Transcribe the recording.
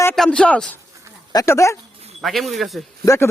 একটা আম দিছস, একটা দে। বাকি মুরগি আছে। দে একটা।